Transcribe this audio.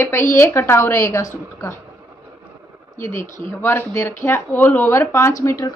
पे ये कटाव रहेगा सूट का। ये देखिए वर्क दे रखा है all over, 5 metre.